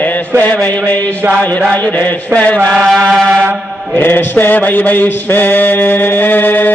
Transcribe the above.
Sway why वैश्वायुरायुरेष्वे वा एष्वे वै वैश्वे।